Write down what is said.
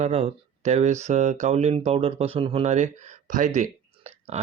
आहोत त्यावेळेस कावलिन पावडरपासून होणारे फायदे.